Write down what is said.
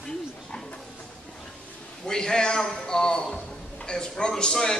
We have, as Brother said,